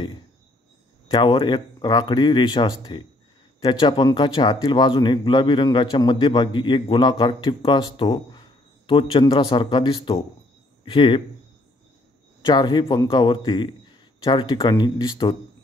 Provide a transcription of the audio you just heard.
त्यावर एक राखाडी रेषा असते. त्याच्या पंखाच्या आतील बाजूने गुलाबी रंगाच्या मध्यभागी एक गोलाकार ठिपका असतो, तो चंद्रासारखा दिसतो. हे चारही पंखावरती चार ठिकाणी दिसतो.